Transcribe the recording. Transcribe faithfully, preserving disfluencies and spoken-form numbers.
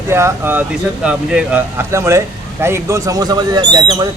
त्या अ, दिसत अ, म्हणजे अ, असल्यामुळे काही एक दोन समोसामध्ये ज्याच्यामध्ये.